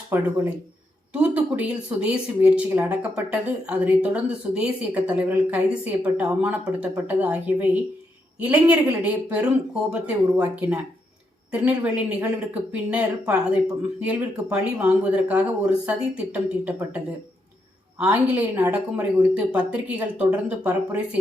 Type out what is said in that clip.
படுகொலை, தூத்துக்குடியில் சுதேசி முயற்சிகள் அடக்கப்பட்டது, அதனைத் தொடர்ந்து சுதேசி இயக்க தலைவர்கள் கைது செய்யப்பட்டு அவமானப்படுத்தப்பட்டது ஆகியவை இளைஞர்களிடையே பெரும் கோபத்தை உருவாக்கின. திருநெல்வேலி நிகழ்விற்கு பின்னர் நிகழ்விற்கு பழி வாங்குவதற்காக ஒரு சதி திட்டம் தீட்டப்பட்டது. ஆங்கிலேயரின் அடக்குமுறை குறித்து பத்திரிகைகள் தொடர்ந்து பரப்புரை.